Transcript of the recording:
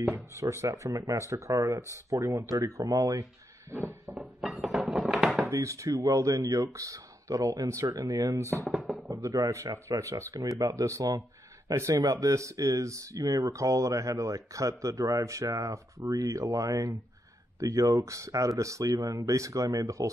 Source that from McMaster Car. That's 4130 chromoly. These two weld-in yokes that I'll insert in the ends of the drive shaft. The drive shaft's going to be about this long. Nice thing about this is you may recall that I had to like cut the drive shaft, realign the yokes, added a sleeve, and basically I made the whole